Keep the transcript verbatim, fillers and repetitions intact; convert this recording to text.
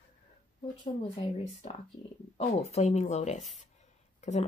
Which one was I restocking? Oh, Flaming Lotus. Because I'm